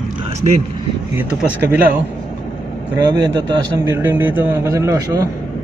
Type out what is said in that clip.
Taas din. Ito pa sa kabila, oh. Grabe ang tataas ng building dito, mga kasunlors, oh.